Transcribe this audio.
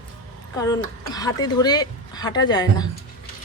কারণ হাতে ধরে হাঁটা যায় না।